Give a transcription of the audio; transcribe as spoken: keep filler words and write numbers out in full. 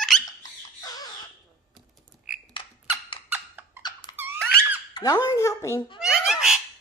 Y'all aren't helping.